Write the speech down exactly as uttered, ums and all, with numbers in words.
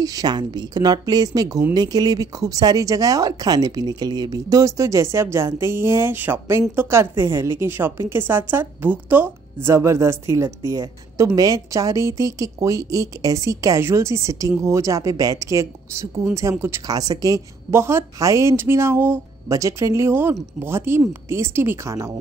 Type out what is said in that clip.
शान भी। Connaught place में घूमने के लिए भी खूब सारी जगह है और खाने पीने के लिए भी। दोस्तों, जैसे आप जानते ही हैं, शॉपिंग तो करते हैं, लेकिन शॉपिंग के साथ साथ भूख तो ज़बरदस्त ही लगती है। तो मैं चाह रही थी कि कोई एक ऐसी कैजुअल सी सिटिंग हो जहाँ पे बैठ के सुकून से हम कुछ खा सकें, बहुत हाई एंड भी ना हो, बजट फ्रेंडली हो और बहुत ही टेस्टी भी खाना हो।